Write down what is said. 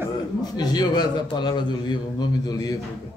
Não fugiu agora da palavra do livro, o nome do livro.